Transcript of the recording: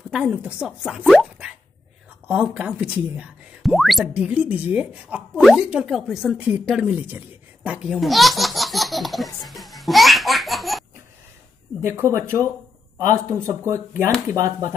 होता है ना तो सब साफ साफ होता है। और काम पूछिएगा, हमको तो डिग्री दीजिए और पहले चल के ऑपरेशन थिएटर में ले चलिए ताकि हम ऑपरेशन सक्सेसफुल कर सकें। देखो बच्चों, आज तुम सबको एक ज्ञान की बात बता।